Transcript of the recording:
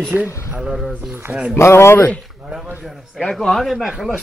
Allah razı olsun. Merhaba abi. Merhaba canım. Keko, hani me xilas.